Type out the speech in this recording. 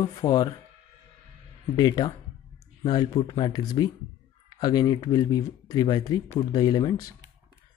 For data. Now I'll put matrix B. Again it will be 3 by 3. Put the elements.